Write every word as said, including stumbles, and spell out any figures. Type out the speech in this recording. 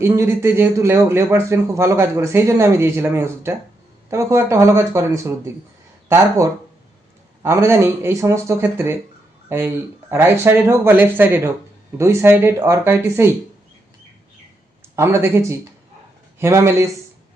ইঞ্জুরিতে যেহেতু লেও লেওপার্ড স্পেন খুব ভালো কাজ করে, সেই জন্য আমি দিয়েছিলাম এই ওষুধটা। তবে খুব একটা ভালো কাজ করেনি শুরুর দিকে। তারপর আমরা জানি এই সমস্ত ক্ষেত্রে এই রাইট সাইডেড হোক বা লেফট সাইডেড হোক, দুই সাইডেড অর্কাইটিসেই আমরা দেখেছি হেমামেলিস।